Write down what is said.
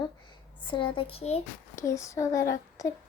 Sıradaki giysi olarak da.